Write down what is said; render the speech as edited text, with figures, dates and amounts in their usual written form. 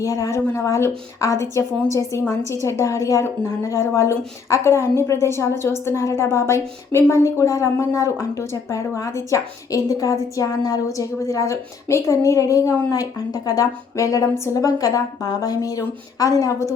రారు మన వాళ్ళు. ఆదిత్య ఫోన్ చేసి మంచి చెడ్డ అడిగాడు. నాన్నగారు వాళ్ళు అక్కడ అన్ని ప్రదేశాలు చూస్తున్నారట బాబాయ్, మిమ్మల్ని కూడా రమ్మన్నారు అంటూ చెప్పాడు ఆదిత్య. ఎందుకు ఆదిత్య అన్నారు జగపతిరాజు. మీకు అన్నీ రెడీగా ఉన్నాయి అంట కదా, వెళ్ళడం సులభం కదా బాబాయ్ మీరు అని నవ్వుతూ.